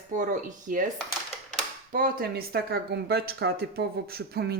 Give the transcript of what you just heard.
Sporo ich jest. Potem jest taka gąbeczka typowo przypominająca.